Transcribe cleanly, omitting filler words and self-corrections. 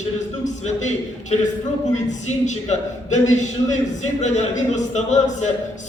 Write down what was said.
Через Дух Святий, через проповідь Зінчика, де не йшли в зібрання, він оставався.